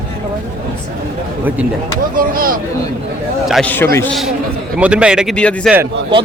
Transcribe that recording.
ওই তিনটা। 420। মদিন ভাই, এটা কি দিয়ে দিছেন? কত?